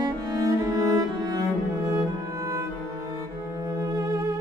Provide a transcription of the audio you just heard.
(no speech)